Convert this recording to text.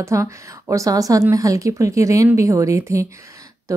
था और साथ साथ में हल्की फुल्की रेन भी हो रही थी। तो।